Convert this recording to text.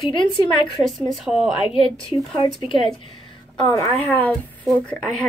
If you didn't see my Christmas haul, I did two parts because I had